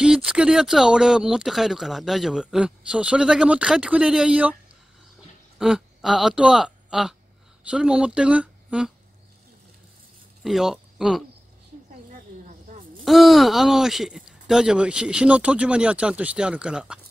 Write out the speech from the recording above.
火つけるやつは俺持って帰るから大丈夫。うん。それだけ持って帰ってくれりゃいいよ。うん。あ、あとは、それも持ってく。うん。いいよ。うん。うん、大丈夫。火の戸締まりはちゃんとしてあるから。